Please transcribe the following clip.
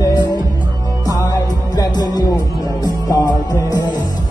I get a new play started.